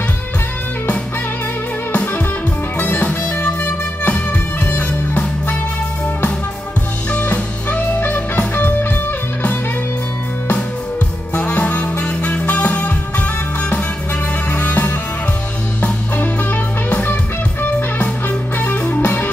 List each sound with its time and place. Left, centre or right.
1.9 s music: left
7.1 s music: left
11.3 s music: left
14.5 s music: left